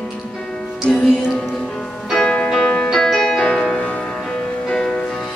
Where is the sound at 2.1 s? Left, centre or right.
Centre.